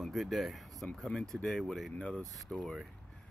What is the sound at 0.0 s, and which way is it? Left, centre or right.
Speech, centre.